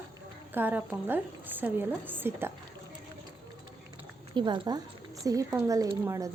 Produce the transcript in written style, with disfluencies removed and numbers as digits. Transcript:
ಖಾರ ಪೊಂಗಲ್ ಸವಿಯಲು ಸಿದ್ಧ. ಇವಾಗ ಸಿಹಿ ಪೊಂಗಲ್ ಹೇಗೆ ಮಾಡೋದು?